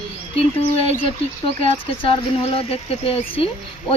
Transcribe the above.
কিন্তু এই যে টিকটকে আজকে 4 দিন হলো দেখতে পেয়েছি।